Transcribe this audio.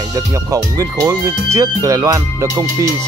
Được nhập khẩu nguyên khối nguyên chiếc từ Đài Loan, được công ty.